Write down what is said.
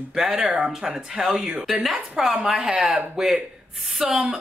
Better, I'm trying to tell you. The next problem I have with some